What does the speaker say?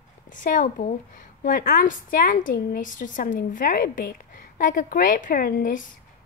Sailboat when I'm standing next to something very big, like a great piranha.